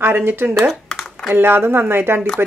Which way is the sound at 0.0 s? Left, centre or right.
Right.